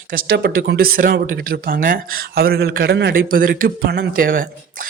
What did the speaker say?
கஷ்டப்பட்டு கொண்டு சிரமப்பட்டுக்கிட்டு இருப்பாங்க. அவர்கள் கடன் அடைப்பதற்கு பணம் தேவை.